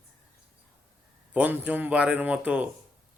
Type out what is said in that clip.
পঞ্চমবারের মতো।